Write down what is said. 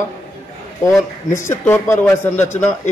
और निश्चित तौर पर वह संरचना।